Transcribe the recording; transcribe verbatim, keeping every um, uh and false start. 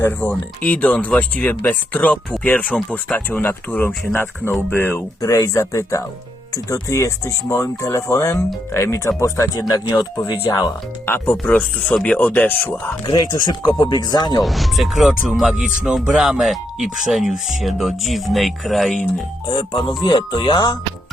Czerwony. Idąc właściwie bez tropu, pierwszą postacią, na którą się natknął, był Gray zapytał: czy to ty jesteś moim telefonem? Tajemnicza postać jednak nie odpowiedziała, a po prostu sobie odeszła. Grejczo szybko pobiegł za nią, przekroczył magiczną bramę i przeniósł się do dziwnej krainy. E, panowie, to ja?